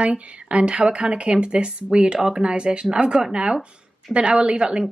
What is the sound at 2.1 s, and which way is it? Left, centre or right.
A woman's voice, centre.